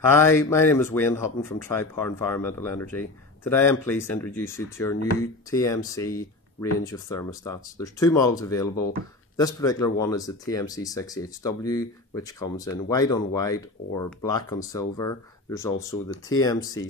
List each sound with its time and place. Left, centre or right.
0.1 s speech: centre